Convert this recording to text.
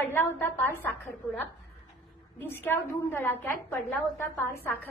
पडला होता पार साखरपुडा. ढिसक्याव धूमधडाक्यात पडला होता पार साखर.